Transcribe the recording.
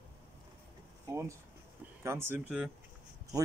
Und ganz simpel.